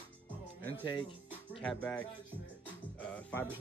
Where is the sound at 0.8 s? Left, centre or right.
Centre.